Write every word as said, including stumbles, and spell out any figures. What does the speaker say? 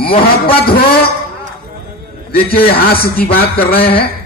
मोहब्बत हो, देखिए हास्य की बात कर रहे हैं।